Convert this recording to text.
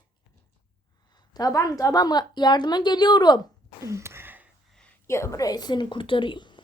Tamam, yardıma geliyorum. Gel buraya, seni kurtarayım.